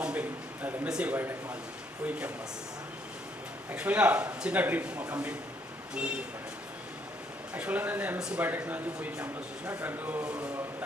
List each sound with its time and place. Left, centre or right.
0.0 s a man's voice: right
1.1 s speech: right
2.0 s speech: centre
3.7 s speech: right
7.5 s speech: right
9.2 s speech: right
10.2 s a sound: right